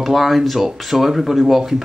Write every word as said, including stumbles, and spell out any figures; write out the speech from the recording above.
Blinds up, so everybody walking